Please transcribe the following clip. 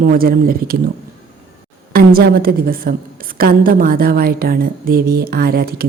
മോചനം ലഭിക്കുന്നു. അഞ്ചാമത്തെ ദിവസം സ്കന്ദമാതാവായിട്ടാണ് ദേവിയെ ആരാധിക്കുന്നത്.